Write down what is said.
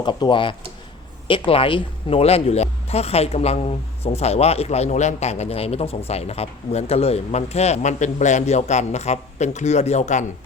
กับตัว X-Lite Nolan อยู่แล้ว ถ้าใครกำลังสงสัยว่า X-Lite Nolan ต่างกันยังไงไม่ต้องสงสัยนะครับ เหมือนกันเลย มันแค่มันเป็นแบรนด์เดียวกันนะครับ เป็นเครือเดียวกัน